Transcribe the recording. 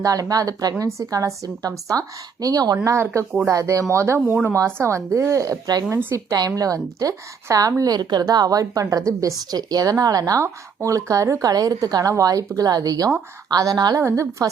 இருந்தாலுமே அது ப்ரெக்னென்சிக்கான சிம்டம்ஸ் தான். நீங்கள் ஒன்றா இருக்கக்கூடாது. மொதல் 3 மாதம் வந்து ப்ரெக்னென்சி டைமில் வந்துட்டு ஃபேமிலியில் இருக்கிறத அவாய்ட் பண்ணுறது பெஸ்ட்டு. எதனாலனா உங்களுக்கு கரு களையிறதுக்கான வாய்ப்புகள் அதிகம். அதனால் வந்து.